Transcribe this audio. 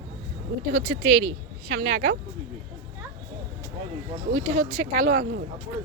ওইটা হচ্ছে চেরি, সামনে আগাও। ওইটা হচ্ছে কালো আঙুর।